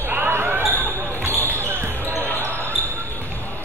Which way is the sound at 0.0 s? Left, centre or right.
Right.